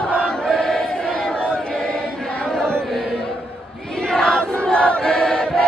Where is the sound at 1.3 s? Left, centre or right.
Centre.